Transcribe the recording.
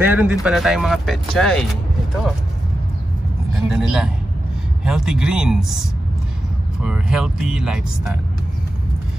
Meron din pala tayong mga pechay. Ito. Ang ganda nila. Healthy greens for healthy lifestyle.